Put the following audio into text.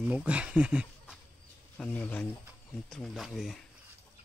មុខអត់មានកន្លែងទ្រុងដាក់វា។